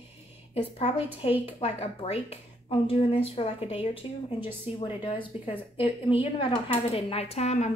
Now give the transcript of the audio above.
Is probably take like a break on doing this for like a day or two and just see what it does, because I mean, even if I don't have it in nighttime, I'm